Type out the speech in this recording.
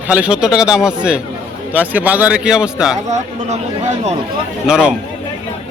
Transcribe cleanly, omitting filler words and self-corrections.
খালি 70 টাকা দাম হচ্ছে। তো আজকে বাজারে কি অবস্থা? নরম।